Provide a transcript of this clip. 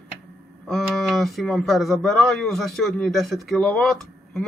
7 ампер забираю. За сьогодні 10 кВт.